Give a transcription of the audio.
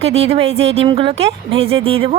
দিয়ে দেবো। এই যে এই ডিমগুলোকে ভেজে দিয়ে দেবো।